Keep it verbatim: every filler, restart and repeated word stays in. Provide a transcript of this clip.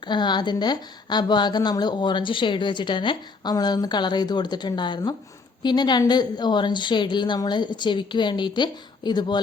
അതിന്റെ ആ ഭാഗം നമ്മൾ ഓറഞ്ച് ഷെയ്ഡ് വെച്ചിട്ട് തന്നെ നമ്മളതൊന്ന് കളർ ചെയ്ത് കൊടുത്തിട്ടുണ്ടായിരുന്നു. പിന്നെ രണ്ട് ഓറഞ്ച് ഷെയ്ഡിൽ നമ്മൾ ചെവിക്ക് വേണ്ടിയിട്ട് ഇതുപോലെ.